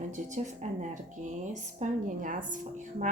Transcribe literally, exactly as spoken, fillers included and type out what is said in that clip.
Będziecie w energii spełnienia swoich marzeń.